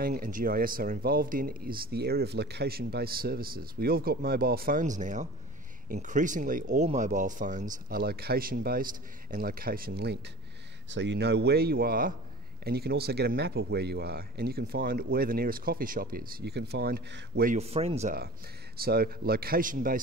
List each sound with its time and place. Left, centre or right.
0.0 s speech: right